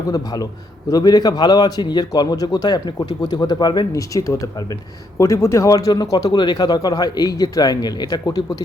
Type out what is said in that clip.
কিন্তু ভালো। রবি রেখা ভালো আছে, নিজের কর্মযোগ্যতায় আপনি কোটিপতি হতে পারবেন, নিশ্চিত হতে পারবেন। কোটিপতি হওয়ার জন্য কতগুলো রেখা দরকার হয়? এই যে ট্রায়াঙ্গেল, এটা কোটিপতি।